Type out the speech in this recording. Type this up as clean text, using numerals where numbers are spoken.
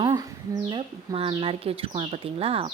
இந்த நறுக்கி வச்சுருக்கோம் பார்த்தீங்களா?